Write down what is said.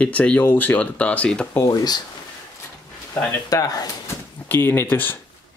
Sitten se jousi otetaan siitä pois. Tai nyt tää kiinnitys.